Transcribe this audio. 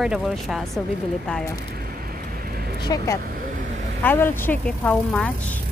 Affordable siya, so bibili tayo. Check it. I will check if how much.